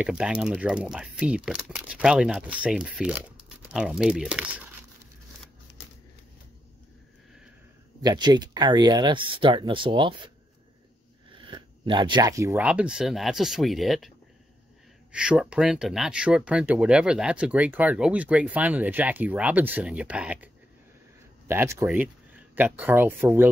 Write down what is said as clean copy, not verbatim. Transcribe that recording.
I could bang on the drum with my feet, but it's probably not the same feel. I don't know, maybe it is. We got Jake Arrieta starting us off. Now Jackie Robinson, that's a sweet hit. Short print or not short print or whatever, that's a great card. Always great finding a Jackie Robinson in your pack. That's great. Got Carl Furillo.